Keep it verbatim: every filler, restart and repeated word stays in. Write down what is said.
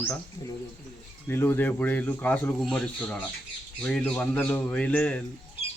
నిలువు దోపిడీలు, కాసులు గుమ్మరిస్తున్నారు. వెయ్యిలు, వందలు, వేలే.